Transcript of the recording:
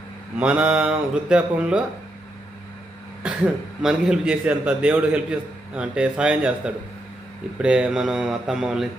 మన వృద్ధాపంలో మనకి హెల్ప్ చేసేంత దేవుడు హెల్ప్ అంటే సహాయం చేస్తాడు. ఇప్పుడే మనం అత్తమ్మల్ని.